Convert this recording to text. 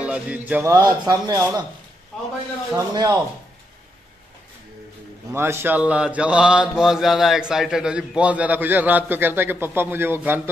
जी जवाद सामने आओ ना, सामने आओ। माशाल्लाह जवाद बहुत ज़्यादा एक्साइटेड है जी, बहुत ज़्यादा खुश है। रात को कहता है कि पापा मुझे वो गन तो।